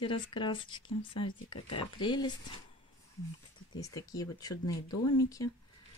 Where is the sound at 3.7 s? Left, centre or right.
Centre.